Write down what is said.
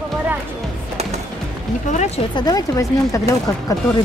Поворачивается. Не поворачивается. Давайте возьмем тогда, который